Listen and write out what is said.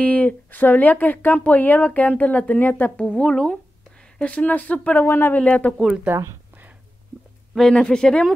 Y su habilidad, que es campo de hierba, que antes la tenía Tapu Bulu, es una súper buena habilidad oculta. Beneficiaría.